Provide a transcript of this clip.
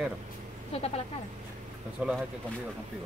Eso tapa la cara. Pero solo deja que conviva contigo.